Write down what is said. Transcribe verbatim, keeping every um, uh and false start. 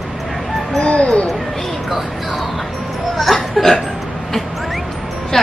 Oo, ikaw na. Sorry.